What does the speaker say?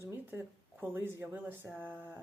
Розуміти, коли з'явилася.